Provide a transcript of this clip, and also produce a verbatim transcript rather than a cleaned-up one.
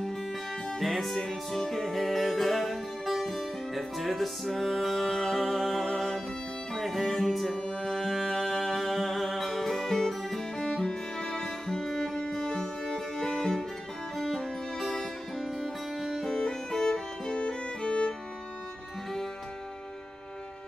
Dancing together after the sun went down.